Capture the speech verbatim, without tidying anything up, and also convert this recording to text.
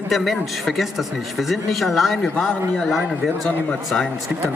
Der Mensch, vergesst das nicht. Wir sind nicht allein, wir waren nie allein und werden es auch niemals sein. Es liegt an